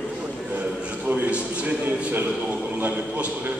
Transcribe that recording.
Житлові субсидії, це житлово-комунальні послуги.